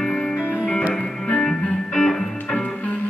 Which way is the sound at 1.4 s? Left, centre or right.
Centre.